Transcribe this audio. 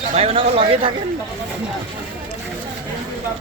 ভাই, ওনাকে লগে থাকেন।